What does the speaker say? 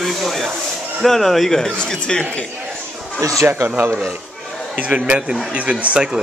No, you go ahead. Just continue. There's Jack on holiday. He's been cycling.